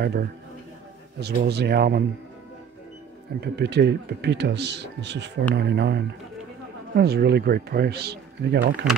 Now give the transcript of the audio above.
Fiber, as well as the almond and pepitas. This is $4.99. That is a really great price. And you got all kinds.